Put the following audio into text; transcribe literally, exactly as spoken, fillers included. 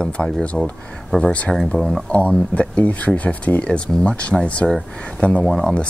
Than five years old reverse herringbone on the A three fifty is much nicer than the one on the